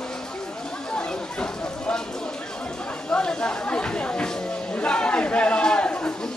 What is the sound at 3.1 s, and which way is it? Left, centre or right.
Chatter, centre.